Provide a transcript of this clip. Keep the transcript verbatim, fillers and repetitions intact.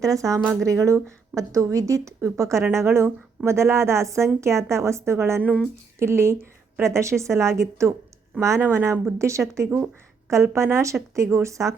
ಸಾಮಗ್ರಿಗಳು ಮತ್ತು ವಿದ್ಯುತ್ ಉಪಕರಣಗಳು ಮೊದಲಾದ ಅಸಂಖ್ಯಾತ ವಸ್ತುಗಳನ್ನು ಇಲ್ಲಿ ಪ್ರದರ್ಶಿಸಲಾಗಿತ್ತು. ಮಾನವನ ಬುದ್ಧಿಶಕ್ತಿಗೂ ಕಲ್ಪನಾಶಕ್ತಿಗೂ.